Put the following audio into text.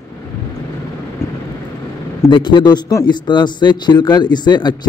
देखिए दोस्तों, इस तरह से छीलकर इसे अच्छे